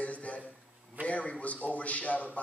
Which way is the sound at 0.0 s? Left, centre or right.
Left.